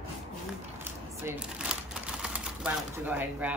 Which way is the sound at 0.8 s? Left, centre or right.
Centre.